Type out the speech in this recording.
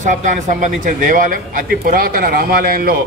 శతాబ్దానికి సంబంధించిన దేవాలయం, అతి పురాతన రామాలయంలో.